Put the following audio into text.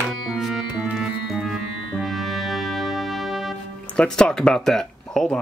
Let's talk about that. Hold on.